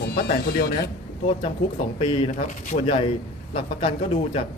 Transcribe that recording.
ของป้าแตนคนเดียวนะ โทษจำคุก 2 ปีนะครับ ส่วนใหญ่หลักประกันก็ดูจาก